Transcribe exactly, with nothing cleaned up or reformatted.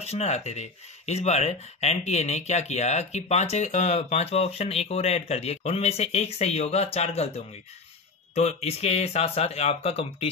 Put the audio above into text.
Option आते थे। इस बार N T A ने क्या किया कि पांच पांचवा ऑप्शन एक और ऐड कर दिया, उनमें से एक सही होगा, चार गलत होंगे। तो इसके साथ साथ आपका कंपटीशन।